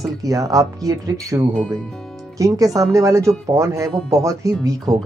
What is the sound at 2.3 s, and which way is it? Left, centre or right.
Speech, right.